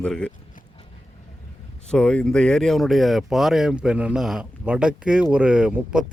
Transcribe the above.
வந்திருக்கு. ஸோ இந்த ஏரியாவினுடைய பாறை அமைப்பு என்னென்னா, வடக்கு ஒரு 30.